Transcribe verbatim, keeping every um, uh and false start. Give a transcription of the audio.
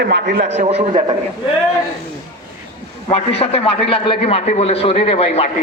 মাটি লাগছে, অসুবিধাটা কি? মাটির সাথে মাটি লাগলে কি মাটি বলে শরীরে ভাই মাটি?